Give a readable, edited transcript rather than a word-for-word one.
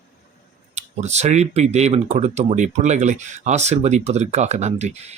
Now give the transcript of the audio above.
ஒரு செழிப்பை தேவன் கொடுத்த உம்முடைய பிள்ளைகளை ஆசிர்வதிப்பதற்காக நன்றி.